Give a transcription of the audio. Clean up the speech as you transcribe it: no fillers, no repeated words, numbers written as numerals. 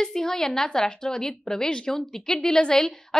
सिंह यांनाच राष्ट्रवादीत प्रवेश घेऊन तिकीट दिलं जाईल.